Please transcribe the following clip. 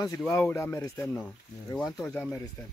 Once you wan hold that meristem now, you wan touch that meristem.